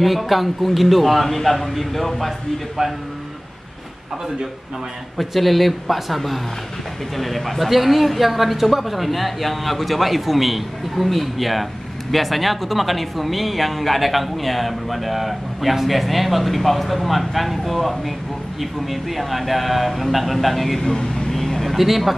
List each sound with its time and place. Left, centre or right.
0.0 s speech: centre
5.1 s speech: centre
20.8 s speech: left
21.3 s vehicle: centre
21.7 s speech: centre